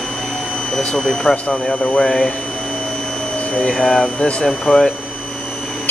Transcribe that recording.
This will be pressed on the other way. So you have this input.